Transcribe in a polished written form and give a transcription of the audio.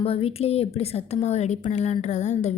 நம்ம வீட்டிலேயே எப்படி சத்து மாவு ரெடி பண்ணலான்றதான் இந்த.